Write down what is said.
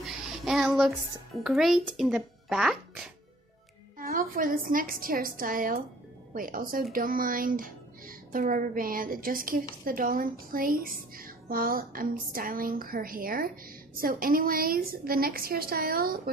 And it looks great in the back. Now for this next hairstyle. Wait, also don't mind the rubber band. It just keeps the doll in place while I'm styling her hair. So anyways, the next hairstyle.